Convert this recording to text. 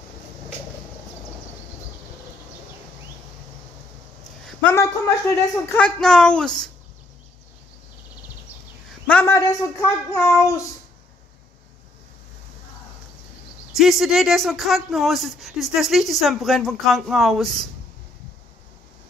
Mama, komm mal schnell, da ist so ein Krankenhaus. Mama, da ist so ein Krankenhaus. Siehst du den, da ist so ein Krankenhaus. Das Licht ist am Brennen vom Krankenhaus.